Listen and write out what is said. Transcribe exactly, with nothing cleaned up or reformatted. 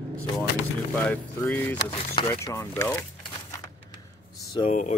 So on these new five threes, it's a stretch on belt. So